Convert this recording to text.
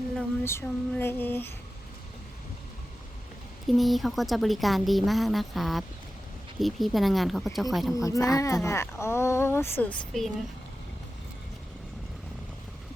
ลมชมเล ที่นี่เขาก็จะบริการดีมากนะคะ พี่ๆพนักงานเขาก็จะคอยทำความสะอาดตลอด มากอะโอ้สุดฟิน